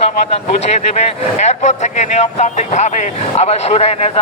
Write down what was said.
সমাধান বুঝিয়ে দেবে। এরপর থেকে নিয়মতান্ত্রিকভাবে আবার শুরায়ে।